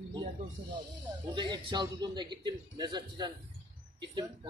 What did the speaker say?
Bir yerde olsa daha Burada ilk çaldırdığımda gittim mezatçıdan gittim.